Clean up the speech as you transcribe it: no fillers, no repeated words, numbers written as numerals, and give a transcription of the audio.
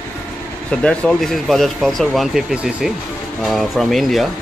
So that's all. This is Bajaj Pulsar 150cc from India.